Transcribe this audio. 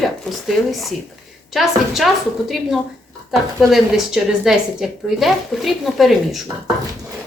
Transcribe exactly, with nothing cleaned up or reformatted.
Пустили сік. Час від часу потрібно, так хвилин десь через десять, як пройде, потрібно перемішувати.